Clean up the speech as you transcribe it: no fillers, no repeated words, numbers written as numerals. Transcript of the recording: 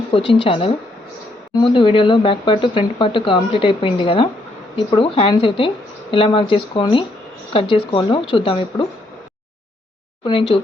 Coaching channel. ముందు వీడియోలో back part, front part complete అయిపోయింది కదా. ఇప్పుడు హ్యాండ్స్ అయితే ఎలా మార్క్ చేసుకొని కట్ చేసుకోవాలో చూద్దాం. ఇప్పుడు నేను.